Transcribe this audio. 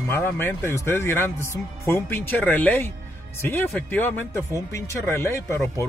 Aproximadamente, y ustedes dirán, fue un pinche relay. Sí, efectivamente fue un pinche relay, pero por